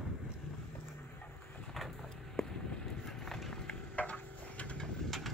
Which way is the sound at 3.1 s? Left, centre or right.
Centre.